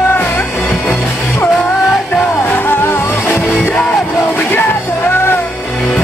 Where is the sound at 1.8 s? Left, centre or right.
Centre.